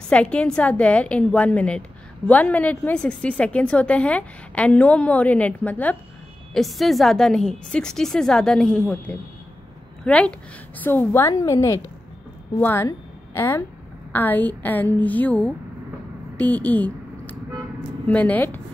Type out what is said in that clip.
Seconds are there in 1 minute. 1 minute में 60 seconds होते हैं and no more in it, मतलब इससे ज़्यादा नहीं, 60 से ज़्यादा नहीं होते, right? So 1 minute, 1 MINUTE minute.